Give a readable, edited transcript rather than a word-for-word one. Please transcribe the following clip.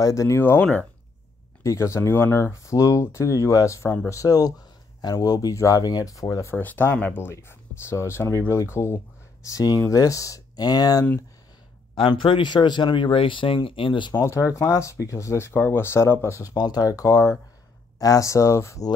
The new owner, because the new owner flew to the US from Brazil and will be driving it for the first time, I believe. So it's going to be really cool seeing this. And I'm pretty sure it's going to be racing in the small tire class because this car was set up as a small tire car as of